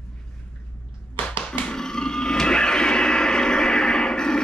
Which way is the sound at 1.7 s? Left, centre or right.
Centre.